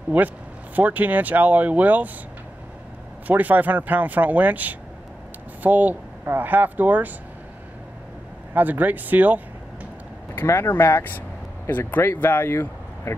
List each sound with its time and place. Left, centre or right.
0.1 s speech: centre
3.3 s speech: right
8.5 s speech: right
10.3 s speech: left